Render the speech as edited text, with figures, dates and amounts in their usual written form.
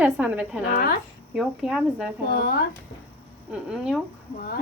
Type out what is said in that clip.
Sen de veteriner var. Yok ya bizde veteriner. Var. Yok. Var.